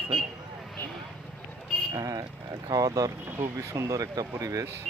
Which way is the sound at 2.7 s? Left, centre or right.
Right.